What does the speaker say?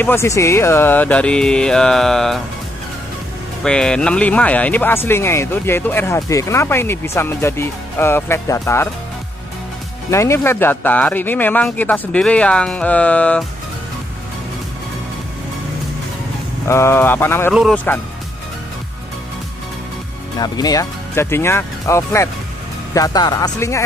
Posisi dari P65 ya, ini aslinya itu dia itu RHD. Kenapa ini bisa menjadi flat datar? Nah, ini flat datar ini memang kita sendiri yang luruskan. Nah, begini ya, jadinya flat datar. Aslinya.